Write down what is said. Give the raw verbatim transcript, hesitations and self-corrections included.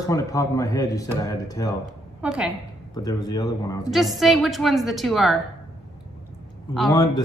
One that popped in my head, you said I had to tell. Okay. But there was the other one I was gonna tell. Just say which ones the two are. One, the